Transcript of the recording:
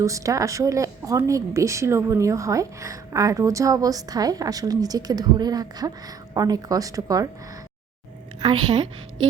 জুসটা আসলে অনেক বেশি লোভনীয় হয়, আর রোজা অবস্থায় আসলে নিজেকে ধরে রাখা অনেক কষ্টকর। আর হ্যাঁ, এই